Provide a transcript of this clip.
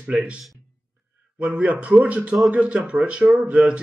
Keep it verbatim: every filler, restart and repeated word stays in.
Place. When we approach the target temperature, the